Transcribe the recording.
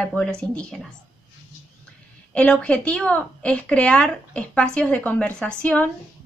De Pueblos Indígenas. El objetivo es crear espacios de conversación.